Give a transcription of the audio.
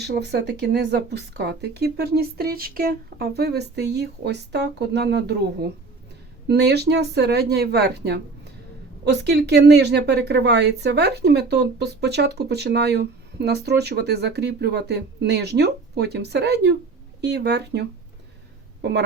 Вирішила все-таки не запускати кіперні стрічки, а вивести їх ось так одна на другу. Нижня, середня і верхня. Оскільки нижня перекривається верхніми, то спочатку починаю настрочувати, закріплювати нижню, потім середню і верхню.